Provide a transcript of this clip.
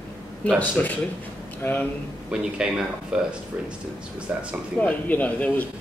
Not especially. When you came out first, for instance, was that something? Well, you know, there was.